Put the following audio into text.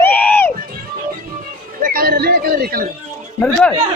Nargo.